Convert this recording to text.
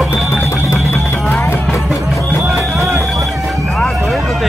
ああ、どういうこと。